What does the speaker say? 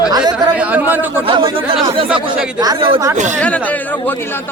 ಹನುಮಂತ ಕೊಟ್ಟು ನಮ್ಗೆ ತುಂಬಾ ಖುಷಿಯಾಗಿದೆ. ಏನಂತ ಹೇಳಿದ್ರೆ ಹೋಗಿಲ್ಲ ಅಂತ.